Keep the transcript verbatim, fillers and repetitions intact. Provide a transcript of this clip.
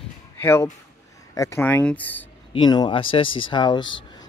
Help a client, you know, assess his house.